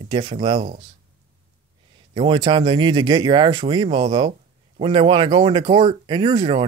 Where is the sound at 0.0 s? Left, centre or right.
Centre.